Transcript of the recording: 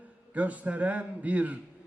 Gösteren bir.